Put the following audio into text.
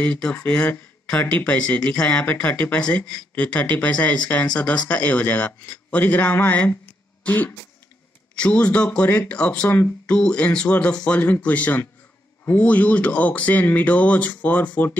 The fare 30 पैसे लिखा है यहाँ पे 30 पैसे, तो 30 पैसा है, इसका आंसर 10 का ए हो जाएगा। और 11वां है कि choose the correct option to answer the following question. Who used oxen meadows for 40।